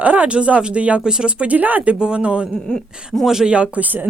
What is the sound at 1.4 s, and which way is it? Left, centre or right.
Speech, right.